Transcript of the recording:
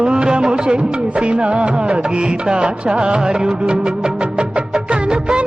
దూరము చేసిన గీతాచార్యుడు. కనుక.